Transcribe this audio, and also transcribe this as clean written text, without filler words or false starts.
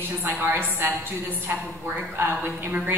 Like ours that do this type of work with immigrants.